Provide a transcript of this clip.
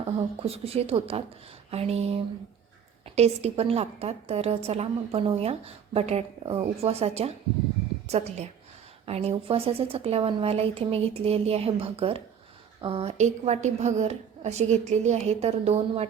खुसखुशीत होतात आणि टेस्टी पण लागतात. तर चला मग बनवूया उपवासाच्या चकल्या. आणि उपवासाच्या चकल्या बनवायला इथे मी घेतलेली आहे भगर. एक वाटी भगर अशी घेतलेली आहे, तर 2 वाटी.